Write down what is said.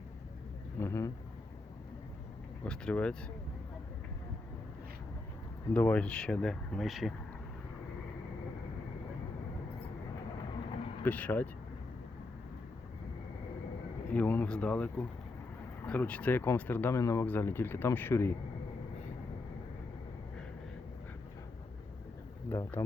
Угу. Острівець. Давай ще де миші. Пищать. І он здалеку. Коротше, це як в Амстердамі на вокзалі, тільки там щурі. Да, там.